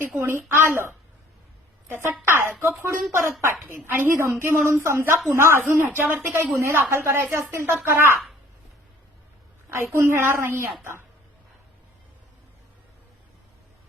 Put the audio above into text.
कोणी आलं त्याचा टाळकं फोडून परत पाठवीन. आणि ही धमकी म्हणून समजा. पुन्हा अजून ह्याच्यावरती काही गुन्हे दाखल करायचे असतील तर करा, ऐकून घेणार नाही आता.